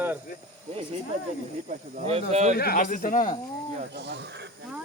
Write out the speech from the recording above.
না।